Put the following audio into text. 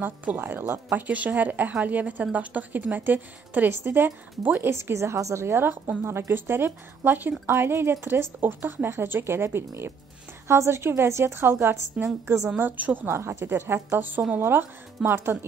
Pul ayrılıb. Bakı şəhər Əhaliyə Vətəndaşlıq Xidməti Tresti də bu eskizi hazırlayaraq onlara göstərib, lakin ailə ilə trest ortaq məxrəcə gələ bilməyib. Hazırki vəziyyət xalq artistinin qızını çox narahat edir. Hətta son olaraq martın